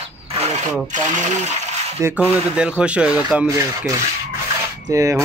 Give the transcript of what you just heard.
دیکھو، کم وی دیکھو گے تے دل خوش ہوئے گا کم دیکھ کے۔ تے۔